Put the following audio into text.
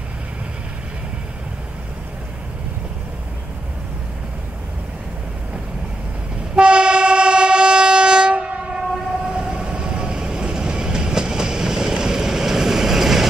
(no speech)